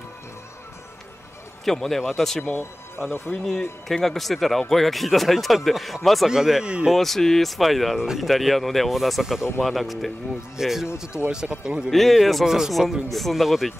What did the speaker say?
今日もね、私も不意に見学してたらお声掛けいただいたんで、まさかね、ホーシースパイダーのイタリアのねオーナーさんかと思わなくて、もう一度ちょっとお会いしたかったので、いえいえ、そんなこと言っ